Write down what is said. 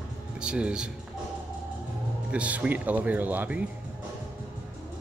This is this sweet elevator lobby.